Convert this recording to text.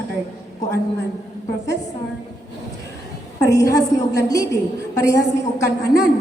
Kay kuan man, professor. Parehas mi og landlady, parehas mi og kananan.